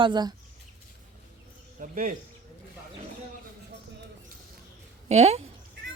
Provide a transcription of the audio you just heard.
যা। এ?